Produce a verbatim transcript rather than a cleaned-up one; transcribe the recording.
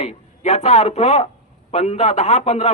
याचा अर्थ पंधरा दहा पंधरा.